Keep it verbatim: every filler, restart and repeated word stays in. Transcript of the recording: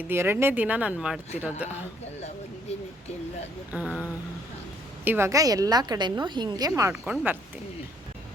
ಇದು ಎರಡನೇ ದಿನ ನಾನು ಮಾಡ್ತಿರೋದು. ಆಗಲ್ಲ ಒಂದಿನಕ್ಕೆಲ್ಲ ಅದು. ಆ, ಇವಾಗ ಎಲ್ಲ ಕಡೆನೂ ಹೀಗೆ ಮಾಡ್ಕೊಂಡು ಬರ್ತೀನಿ.